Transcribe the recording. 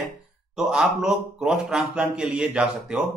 तो आप लोग क्रॉस ट्रांसप्लांट के लिए जा सकते हो।